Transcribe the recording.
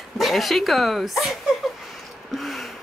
There she goes.